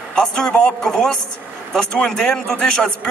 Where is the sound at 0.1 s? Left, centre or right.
Centre.